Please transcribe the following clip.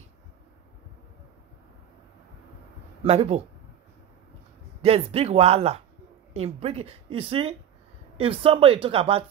My people, there's big wahala in bringing. You see, if somebody talk about